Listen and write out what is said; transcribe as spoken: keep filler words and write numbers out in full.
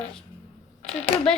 Çünkü beş.